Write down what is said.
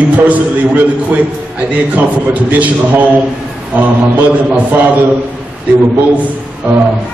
Personally, really quick, I did come from a traditional home. My mother and my father, they were both